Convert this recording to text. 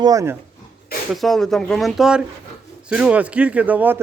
Писали там коментар. Серега, скільки давати?